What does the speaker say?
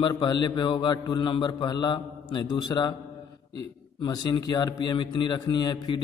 Number पहले पे होगा, टूल नंबर पहला नहीं दूसरा, मशीन की RPM इतनी रखनी है, फीड।